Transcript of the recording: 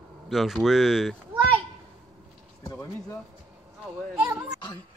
Bien joué. C'était une remise là? Ah ouais.